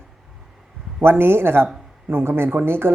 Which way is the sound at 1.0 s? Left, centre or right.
Right.